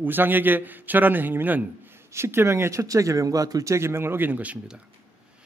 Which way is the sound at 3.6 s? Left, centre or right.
Right.